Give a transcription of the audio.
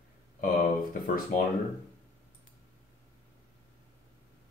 of the first monitor.